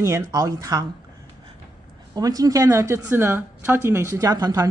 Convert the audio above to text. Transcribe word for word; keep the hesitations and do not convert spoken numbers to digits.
年熬一汤。我们今天呢，这次呢，超级美食家团团。